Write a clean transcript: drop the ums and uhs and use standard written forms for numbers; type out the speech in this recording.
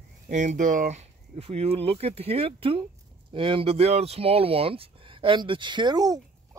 And if you look at here too, and they are small ones. And the Sheru,